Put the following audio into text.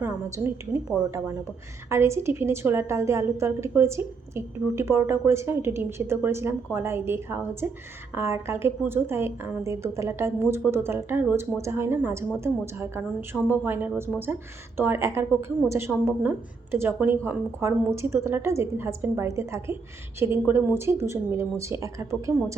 আমার জন্য একটুখানি পরোটা বানাবো। আর এই যে টিফিনে ছোলার ডাল দিয়ে আলুর তরকারি করেছি, একটু রুটি পরোটা করেছিলাম, একটু ডিম সেদ্ধ করেছিলাম, কলা এই দিয়ে খাওয়া হচ্ছে। আর কালকে পুজো, তাই আমাদের দোতলাটা মুছবো। দোতলাটা রোজ মোছা হয় না, মাঝে মধ্যে মোছা হয়, কারণ সম্ভব হয় না রোজ মোছা, তো আর একার পক্ষেও মোছা সম্ভব নয়। তো যখনই ঘর মুছি দোতলাটা, যেদিন হাজব্যান্ড বাড়িতে থাকে সেদিন করে মুছি, দুজন মিলে মুছি, একার পক্ষে মোছা।